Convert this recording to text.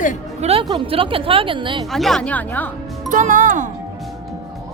그래? 그럼 드라켄 타야겠네. 아니야, 아니야, 아니야. 없잖아.